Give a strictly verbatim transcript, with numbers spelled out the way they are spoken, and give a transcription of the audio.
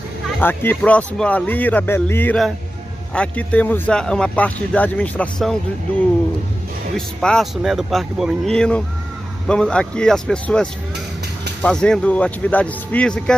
Aqui próximo a Lira, Belira. Aqui temos a, uma parte da administração do, do, do espaço, né, do Parque Bom Menino. Vamos aqui as pessoas fazendo atividades físicas.